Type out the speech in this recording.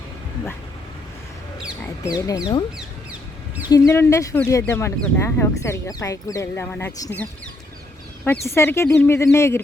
అయితే నేను కింద నుండే షూట్ చేద్దాం అనుకున్నా, ఒకసారిగా పైకి కూడా వెళ్దామని వచ్చేసరికి దీని మీదనే ఎగిరి.